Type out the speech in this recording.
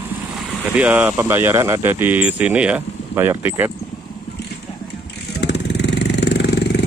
Jadi pembayaran ada di sini ya, bayar tiket.